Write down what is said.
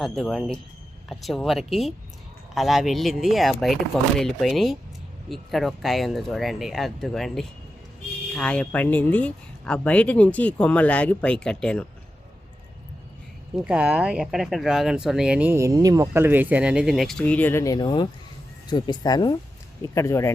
అదిగోండి, ఆ చివరికి అలా వెళ్ళింది, ఆ బయట కొమ్మలు వెళ్ళిపోయినాయి. ఇక్కడ ఒక కాయ ఉంది చూడండి, అదిగోండి కాయ పండింది. ఆ బయట నుంచి ఈ కొమ్మ లాగి పైకి కట్టాను. ఇంకా ఎక్కడెక్కడ డ్రాగన్స్ ఉన్నాయని, ఎన్ని మొక్కలు వేసాను అనేది నెక్స్ట్ వీడియోలో నేను చూపిస్తాను. ఇక్కడ చూడండి.